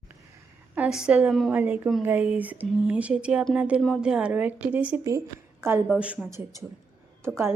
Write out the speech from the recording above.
আসসালামু আলাইকুম গাইজ, নিয়ে এসেছি আপনাদের মধ্যে আরও একটি রেসিপি, কালবাউস মাছের ঝোল। তো।